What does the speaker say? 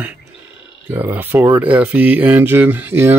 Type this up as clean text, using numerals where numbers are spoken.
Got a Ford FE engine in.